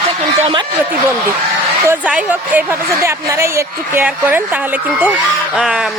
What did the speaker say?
কিন্তু আমার প্রতিবন্ধী। তো যাই হোক, এইভাবে যদি আপনারাই একটু কেয়ার করেন তাহলে কিন্তু।